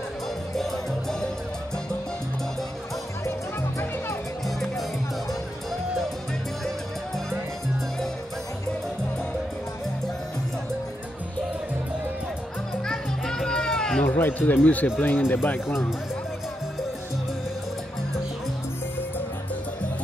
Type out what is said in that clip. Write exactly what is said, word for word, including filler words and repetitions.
No right to the music playing in the background.